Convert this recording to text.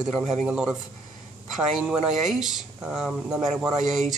That I'm having a lot of pain when I eat, no matter what I eat.